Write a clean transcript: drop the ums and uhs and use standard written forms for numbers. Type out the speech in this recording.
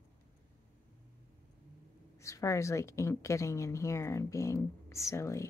As far as like ink getting in here and being silly.